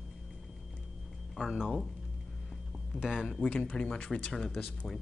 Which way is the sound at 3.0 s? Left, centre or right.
Centre.